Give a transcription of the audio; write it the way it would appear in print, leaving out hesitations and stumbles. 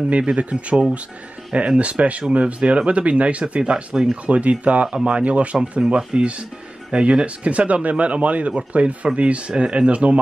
Maybe the controls and the special moves there. It would have been nice if they'd actually included that, a manual or something with these units, considering the amount of money that we're paying for these, and there's no